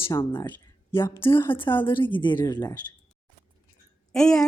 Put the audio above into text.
Çalışanlar yaptığı hataları giderirler. Eğer